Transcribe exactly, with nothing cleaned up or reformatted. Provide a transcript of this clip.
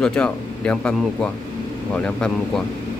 这叫凉拌木瓜，哦，凉拌木瓜。